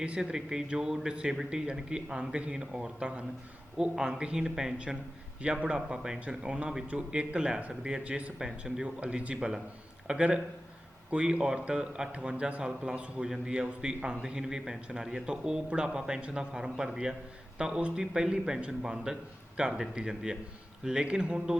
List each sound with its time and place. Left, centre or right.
0.2 s a man's voice: centre
5.4 s a man's voice: right
8.0 s a man's voice: right
8.4 s a man's voice: centre
17.7 s a man's voice: right